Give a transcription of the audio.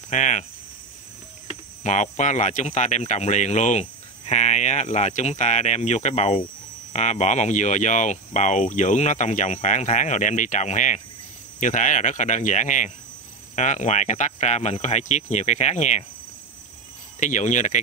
Ha. Một là chúng ta đem trồng liền luôn, hai là chúng ta đem vô cái bầu, bỏ mộng dừa vô bầu dưỡng nó trong vòng khoảng tháng rồi đem đi trồng ha. Như thế là rất là đơn giản ha. Đó, ngoài cây tắc ra mình có thể chiết nhiều cây khác nha. Thí dụ như là cây.